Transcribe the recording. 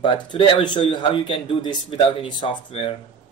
But today I will show you how you can do this without any software.